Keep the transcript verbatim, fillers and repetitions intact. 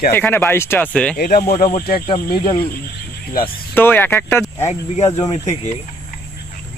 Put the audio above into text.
এখানে বাইশটা আছে। এটা মোটামুটি একটা মিডল ক্লাস। তো এক একটা এক বিঘা জমি থেকে।